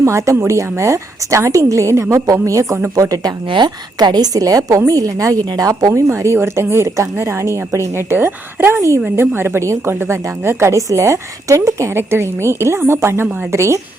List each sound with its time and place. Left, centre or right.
0.0 s a woman's voice: right
3.5 s a woman's voice: right
5.9 s a woman's voice: right
8.1 s a woman's voice: right
9.0 s a woman's voice: right